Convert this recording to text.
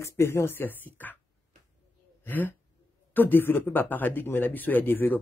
Expérience ya sika, hein? Todévelopper baparadigme na biso ya développement.